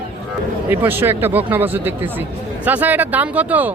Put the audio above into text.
এই পাশে একটা বকনা বাছুর দেখতেছি। চাচা, এটার দাম কত?